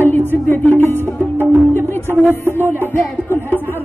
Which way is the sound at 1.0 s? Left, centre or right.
Right.